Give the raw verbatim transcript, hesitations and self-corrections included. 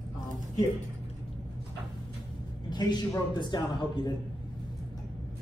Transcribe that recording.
Um, here. In case you wrote this down, I hope you didn't.